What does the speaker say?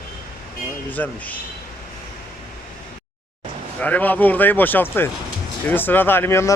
Ama güzelmiş. Garip abi hurdayı boşalttı. Şimdi sırada alüminyonlar.